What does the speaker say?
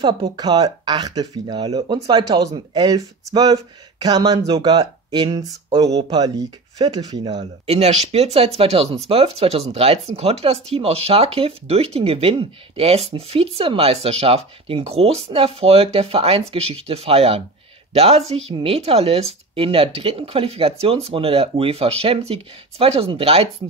UEFA-Pokal Achtelfinale und 2011-12 kam man sogar ins Europa League Viertelfinale. In der Spielzeit 2012-2013 konnte das Team aus Charkiw durch den Gewinn der ersten Vizemeisterschaft den großen Erfolg der Vereinsgeschichte feiern, da sich Metalist in der dritten Qualifikationsrunde der UEFA Champions League 2013